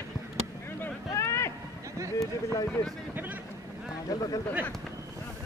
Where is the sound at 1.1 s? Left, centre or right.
Left.